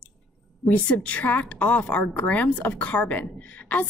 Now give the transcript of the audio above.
We subtract off our grams of carbon as